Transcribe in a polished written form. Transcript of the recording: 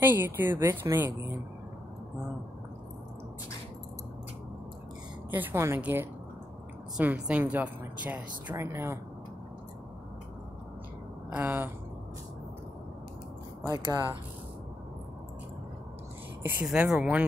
Hey YouTube, it's me again. Just want to get some things off my chest right now. If you've ever wondered